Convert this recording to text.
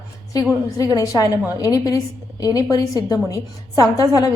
श्री गणेशाय नमः. येणे परी सिद्धमुनी सांगता झाला.